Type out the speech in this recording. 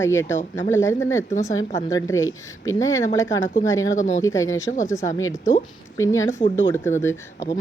കേട്ടോ. നമ്മളെല്ലാവരും തന്നെ എത്തുന്ന സമയം 12:30ആയി. പിന്നെ നമ്മളെ കണക്കും കാര്യങ്ങളൊക്കെ നോക്കി കഴിഞ്ഞ ശേഷം കുറച്ച് സമയം എടുത്തു. പിന്നെയാണ് ഫുഡ് കൊടുക്കുന്നത്. അപ്പം.